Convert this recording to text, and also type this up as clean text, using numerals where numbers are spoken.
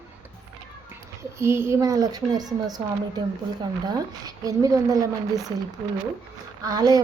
ఈ మన లక్ష్మీ నరసింహస్వామి టెంపుల్ కంట 800 మంది శిల్పులు ఆలయ.